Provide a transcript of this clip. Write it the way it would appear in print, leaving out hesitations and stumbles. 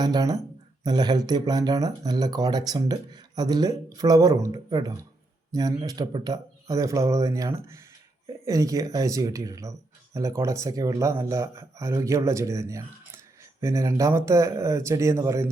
പ്ലാന്റാണ്, നല്ല ഹെൽത്തി പ്ലാന്റാണ്, നല്ല കോഡക്സ് ഉണ്ട്, അതിൽ ഫ്ലവറും ഉണ്ട് കേട്ടോ. ഞാൻ ഇഷ്ടപ്പെട്ട അതേ ഫ്ലവർ തന്നെയാണ് എനിക്ക് അയച്ചു കിട്ടിയിട്ടുള്ളത്. നല്ല കോഡക്സൊക്കെ ഉള്ള നല്ല ആരോഗ്യമുള്ള ചെടി തന്നെയാണ്. പിന്നെ രണ്ടാമത്തെ ചെടിയെന്ന് പറയുന്നത്.